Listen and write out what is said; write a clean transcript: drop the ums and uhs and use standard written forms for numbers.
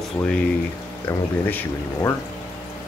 Hopefully that won't be an issue anymore.